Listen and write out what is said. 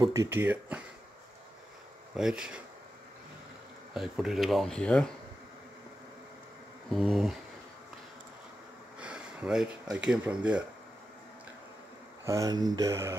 Put it here, right? I put it along here. Right, I came from there, and.